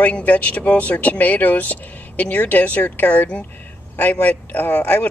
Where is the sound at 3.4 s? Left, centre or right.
Left.